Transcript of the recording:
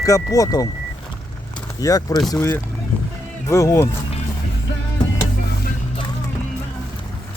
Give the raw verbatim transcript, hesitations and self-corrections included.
Капотом, як працює двигун.